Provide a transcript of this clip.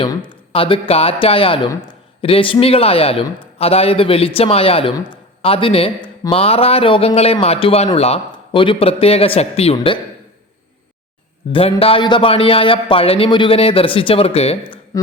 അത് കാറ്റായാലും രശ്മികളായാലും, അതായത് വെളിച്ചമായാലും അതിന് മാറാരോഗങ്ങളെ മാറ്റുവാനുള്ള ഒരു പ്രത്യേക ശക്തിയുണ്ട്. ദണ്ഡായുധപാണിയായ പഴനിമുരുകനെ ദർശിച്ചവർക്ക്.